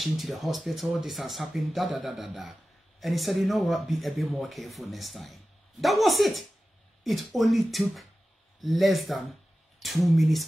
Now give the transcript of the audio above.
To the hospital, this has happened, da da da da da. And he said, "You know what, be a bit more careful next time." That was it. It only took less than 2 minutes.